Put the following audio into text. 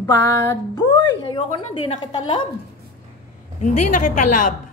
Bad boy! Ayoko na, hindi na kita love. Hindi na kita love.